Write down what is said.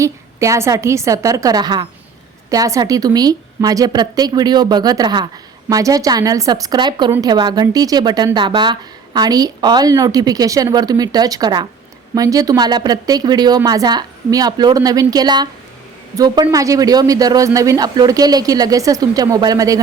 त्यासाठी सतर्क राहा. त्यासाठी तुम्ही माझे प्रत्येक व्हिडिओ बघत राहा. माझ्या चॅनल सबस्क्राईब करून ठेवा, घंटीचे बटन दाबा आणि ऑल नोटिफिकेशनवर तुम्ही टच करा. म्हणजे तुम्हाला प्रत्येक व्हिडिओ माझा मी अपलोड नवीन केला, जो पण माझे व्हिडिओ मी दररोज नवीन अपलोड केले की लगेचच तुमच्या मोबाईलमध्ये.